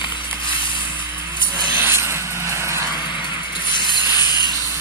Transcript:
(no speech)